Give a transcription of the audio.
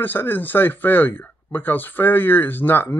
Notice I didn't say failure, because failure is not